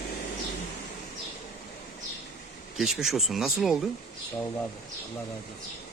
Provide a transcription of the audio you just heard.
Geçmiş olsun. Nasıl oldu? Sağ ol abi. Allah razı olsun.